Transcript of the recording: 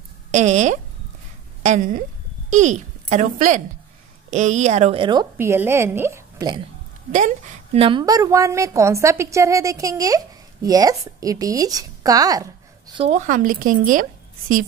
A N E, aeroplane. A E R O aero, P L A N E plane. Then number 1 में कौन सा picture है देखेंगे। Yes, it is car. So हम लिखेंगे C।